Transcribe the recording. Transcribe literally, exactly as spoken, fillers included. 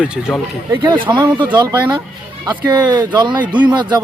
হয়েছে জল কি? এইখানে সময় মতো জল পায় না। আজকে জল নাই দুই মাস যাব।